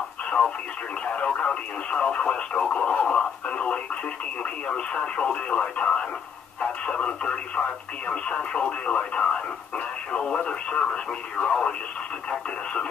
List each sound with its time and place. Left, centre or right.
1.0 s speech: left